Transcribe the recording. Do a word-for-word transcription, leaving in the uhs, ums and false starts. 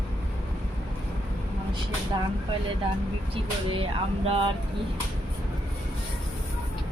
মানুষের ধান পাইলে ধান বিক্রি করে, আমরা আর কি।